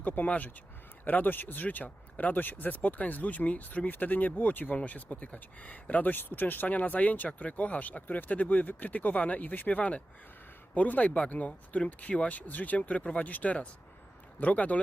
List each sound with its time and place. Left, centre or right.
0.0 s speech: left